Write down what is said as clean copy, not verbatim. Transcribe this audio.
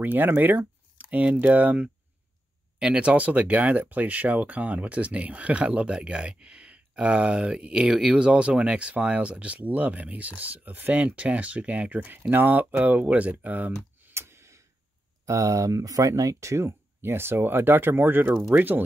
Reanimator, and it's also the guy that played Shao Kahn. What's his name? I love that guy. He was also in X-Files. I just love him. He's just a fantastic actor. And now, what is it? Fright Night 2. Yeah, so Dr. Mordrid originally